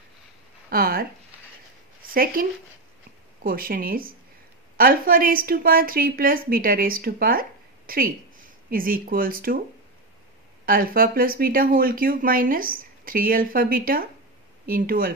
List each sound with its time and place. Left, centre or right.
0.7 s speech: right
2.0 s speech: right
3.4 s speech: right
10.6 s speech: right